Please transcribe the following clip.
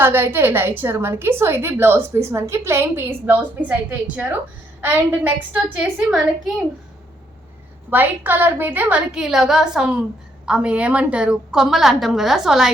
అయితే ఇలా ఇచ్చారు మనకి. సో ఇది బ్లౌజ్ పీస్ మనకి plain piece blouse piece అయితే ఇచ్చారు. అండ్ నెక్స్ట్ వచ్చేసి మనకి వైట్ కలర్ మీదే మనకి ఇలాగా సమ్ ఆమె ఏమంటారు కొమ్మలు అంటాం కదా, సో అలా.